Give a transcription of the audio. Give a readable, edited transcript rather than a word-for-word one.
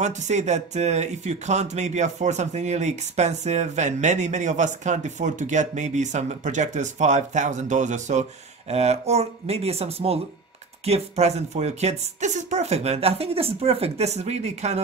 Want to say that if you can't maybe afford something really expensive, and many, many of us can't afford to get maybe some projectors $5,000 or so, or maybe some small gift present for your kids, this is perfect, man. I think this is perfect. This is really kind